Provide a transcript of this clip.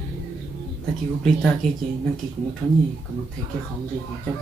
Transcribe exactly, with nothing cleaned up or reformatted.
Ta kêu pli ta kia chị nâng kỳ cũng một thằng gì cũng một thể kia không gì cũng cho.